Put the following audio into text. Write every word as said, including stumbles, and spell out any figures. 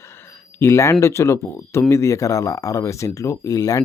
ఈ ల్యాండ్ వచ్చేలోపు తొమ్మిది ఎకరాల అరవై సెంట్లు. ఈ ల్యాండ్.